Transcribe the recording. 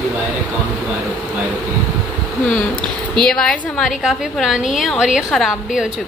Wire है, काम की वायर होती है। ये वायर्स हमारी काफ़ी पुरानी है और ये ख़राब भी हो चुकी।